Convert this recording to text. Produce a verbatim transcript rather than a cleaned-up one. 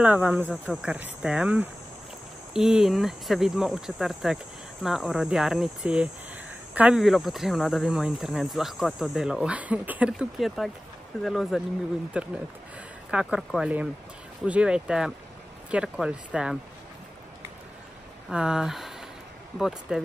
Hvala vam za to, kar ste. In se vidimo v četrtek na orodjarnici. Kaj bi bilo potrebno, da bi moj internet z lahkoto delal? Ker tukaj je tak zelo zanimiv internet. Kakorkoli, uživajte, kjerkoli ste. Uh, bodite.